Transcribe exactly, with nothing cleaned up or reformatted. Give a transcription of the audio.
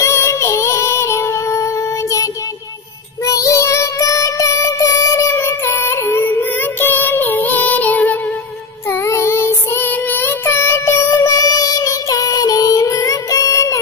बेर हो। झट भैया काटा करम करम के बेर हो, कैसे मैं काटूं बहन करे माँ के।